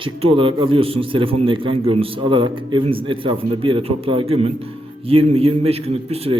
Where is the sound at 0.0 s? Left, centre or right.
Right.